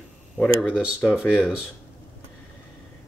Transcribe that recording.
Whatever this stuff is.